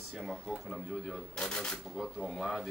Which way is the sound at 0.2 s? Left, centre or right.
Centre.